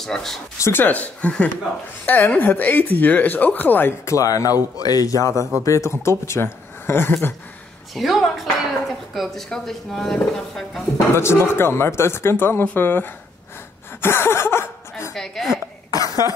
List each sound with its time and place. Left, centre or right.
0.0 s speech: centre
0.6 s speech: left
4.0 s speech: left
7.9 s speech: centre
11.1 s speech: left
15.1 s speech: centre